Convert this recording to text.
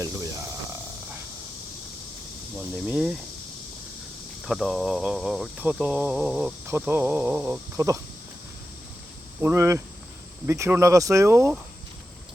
할렐루야. 부모님이 터덕 터덕 터덕 터덕. 오늘 몇 킬로 나갔어요?